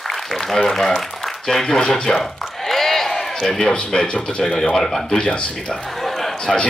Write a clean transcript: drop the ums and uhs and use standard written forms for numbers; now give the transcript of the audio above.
정말 정말 재밌게 보셨죠? 네. 재미없으면 애초부터 저희가 영화를 만들지 않습니다. 자신.